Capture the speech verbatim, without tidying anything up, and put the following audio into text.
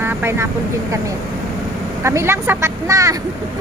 Pineapple din kami. Kami lang sapat na.